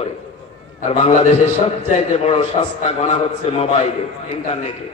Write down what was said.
আর বাংলাদেশের সবচাইতে বড় সস্তা গোনা হচ্ছে মোবাইলে, ইন্টারনেটে।